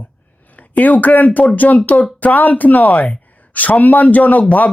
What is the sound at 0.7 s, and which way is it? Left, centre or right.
Speech, left.